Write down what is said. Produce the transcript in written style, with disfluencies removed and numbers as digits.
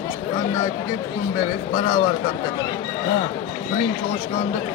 Chiqqandan keyin tuxum berasiz, baravar katta qilib. Ha. Birinchi ochganda.